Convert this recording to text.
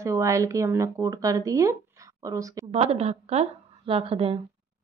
से ऑयल की हमने कोट कर दी है और उसके बाद ढककर रख दें।